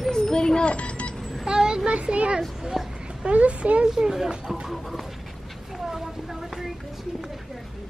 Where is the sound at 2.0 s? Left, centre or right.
Right.